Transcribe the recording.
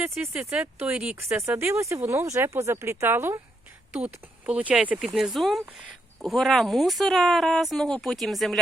Цвісти. Це той рік все садилося, воно вже позаплітало. Тут, виходить, під низом гора мусора разного, потім земля.